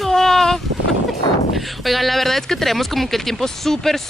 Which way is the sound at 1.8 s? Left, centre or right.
Centre.